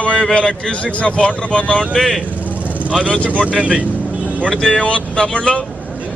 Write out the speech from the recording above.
20,000 cusecs of water పోతా ఉంటే అది వచ్చి కొట్టింది. కొడితే ఏమవుతుంది తమ్ముళ్ళు?